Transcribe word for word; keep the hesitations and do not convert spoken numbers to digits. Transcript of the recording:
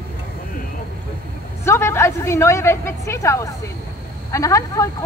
So wird also die neue Welt mit CETA aussehen. Eine Handvoll